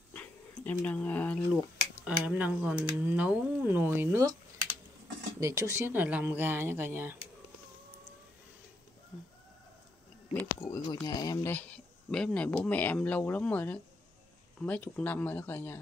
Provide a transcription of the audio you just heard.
Em đang luộc, em đang còn nấu nồi nước để chút xíu là làm gà nha cả nhà. Bếp củi của nhà em đây. Bếp này bố mẹ em lâu lắm rồi đấy, mấy chục năm rồi đó cả nhà.